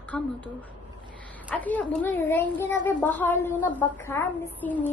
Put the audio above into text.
Şaka mıdır? Arkadaşlar, bunun rengine ve baharlığına bakar mısınız?